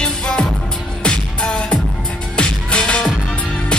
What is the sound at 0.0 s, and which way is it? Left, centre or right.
Music, centre.